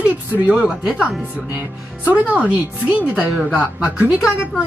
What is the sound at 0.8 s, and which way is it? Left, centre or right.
Speech, centre.